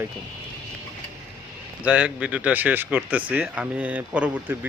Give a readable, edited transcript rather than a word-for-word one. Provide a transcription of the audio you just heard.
যাই হোক, ভিডিওটা শেষ করতেছি আমি। পরবর্তী।